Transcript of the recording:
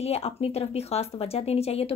लिए अपनी तरफ भी ख़ास तवज्जो देनी चाहिए। तो।